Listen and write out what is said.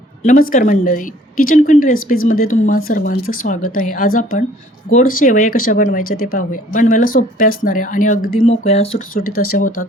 नमस्कार मंडळी, kitchen queen रेसिपीजमध्ये तुम्हा सर्वांचं स्वागत आहे. आज आपण गोड शेवया कशा बनवायच्या ते पाहूया. बनवायला सोप्या असणाऱ्या आणि अगदी मोकळ्या सुटसुटीत अशा होतात.